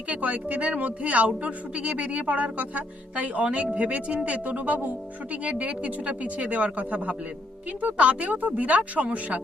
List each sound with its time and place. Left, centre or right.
0.1 s speech: right